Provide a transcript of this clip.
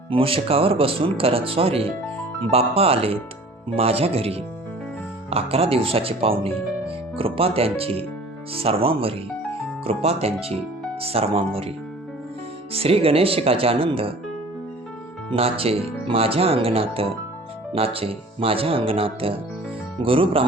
मूषकावर बसून करत स्वारी, बाप्पा आलेत माझ्या घरी. 11 दिवसाचे पाहुणे, कृपा त्यांची सर्वांवरी, कृपा त्यांची सर्वांवरी. श्री गणेश गजानंद नाचे माझ्या अंगणात, नाचे माझ्या अंगणात. गुरु.